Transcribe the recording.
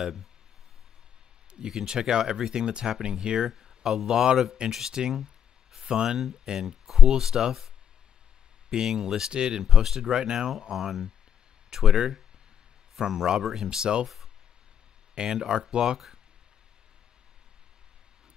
You can check out everything that's happening here. A lot of interesting, fun, and cool stuff being listed and posted right now on Twitter from Robert himself and ArcBlock.